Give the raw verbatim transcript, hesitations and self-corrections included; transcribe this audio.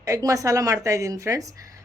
Egg masala ಮಾಡ್ತಾಯಿದ್ದೀನಿ friends.